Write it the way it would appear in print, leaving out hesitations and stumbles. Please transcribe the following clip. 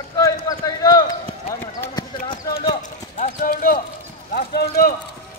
25. Last round, last round, last round.